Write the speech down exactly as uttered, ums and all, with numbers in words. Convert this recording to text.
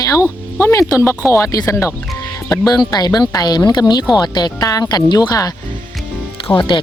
เอ้าว่าแม่นต้นบักขอติสันดอก บัดเบิ่งไปเบิ่งไปมันก็มีข้อแตกต่างกันอยู่ค่ะ ข้อแตก